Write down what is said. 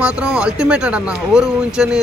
మాత్రం అల్టిమేట్ అన్న, ఎవరు ఊహించని.